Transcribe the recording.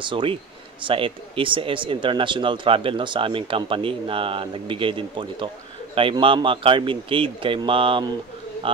Suri sa ACS International Travel, no, sa aming company na nagbigay din po nito. Kay Ma'am Carmen Cade, kay Ma'am